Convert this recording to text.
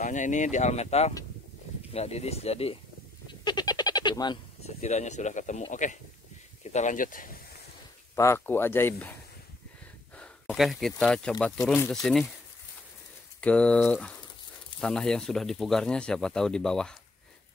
Soalnya ini di almetal nggak didis, jadi cuman setidaknya sudah ketemu. Oke, kita lanjut paku ajaib. Oke, kita coba turun ke sini ke tanah yang sudah dipugarnya, siapa tahu di bawah.